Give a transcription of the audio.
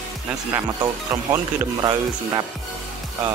និងសម្រាប់ម៉ូតូក្រុមហ៊ុនគឺតម្រូវសម្រាប់